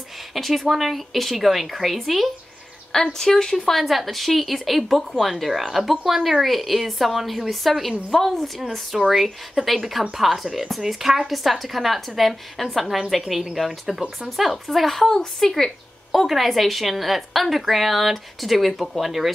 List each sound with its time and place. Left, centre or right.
0.3 s a woman's voice: centre
2.9 s speech: centre
3.5 s a woman's voice: centre
9.6 s speech: right
10.1 s a woman's voice: centre
15.0 s speech: centre
15.5 s a woman's voice: centre